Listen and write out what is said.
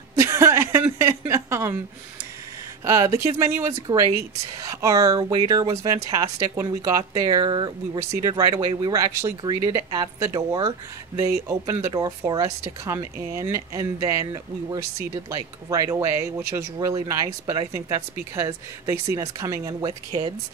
And then the kids menu was great. Our waiter was fantastic. When we got there, we were seated right away. We were actually greeted at the door. They opened the door for us to come in, and then we were seated like right away, which was really nice. But I think that's because they seen us coming in with kids.